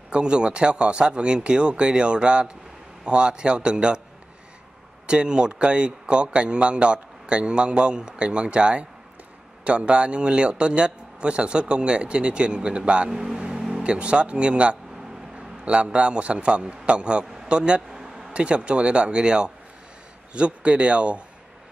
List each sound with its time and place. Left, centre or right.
0.1 s speech: right
5.0 s speech: right
13.1 s speech: centre
13.7 s a man's voice: right
18.0 s a sound: centre
18.3 s speech: right